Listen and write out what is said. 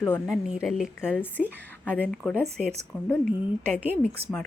ಫ್ಲೋರ್ನ ನೀರಲ್ಲಿ ಕಲಸಿ ಅದನ್ನು ಕೂಡ ಸೇರಿಸ್ಕೊಂಡು ನೀಟಾಗಿ ಮಿಕ್ಸ್.